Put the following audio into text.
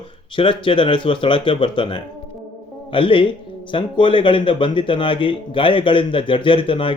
ಶಿರಚ್ಛೇದ ನಡೆಸುವ ಸ್ಥಳಕ್ಕೆ ಬರ್ತಾನೆ. ಅಲ್ಲಿ ಸಂಕೋಲೆಗಳಿಂದ ಬಂಧಿತನಾಗಿ, ಗಾಯಗಳಿಂದ ಜರ್ಜರಿತನಾಗಿ.